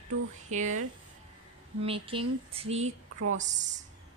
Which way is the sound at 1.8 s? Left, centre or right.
Centre.